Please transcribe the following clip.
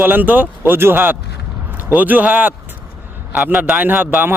বলেন তো? অজুহাত, অজুহাত। আপনার ডাইন হাত বাম।